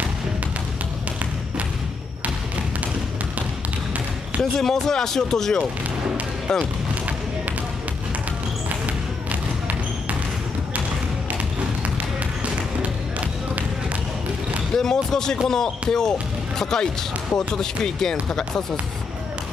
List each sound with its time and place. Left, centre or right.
4.4 s speech: centre
14.8 s speech: centre